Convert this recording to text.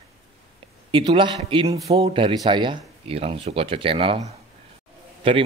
Itulah info dari saya, Ireng Sukoco Channel. Terima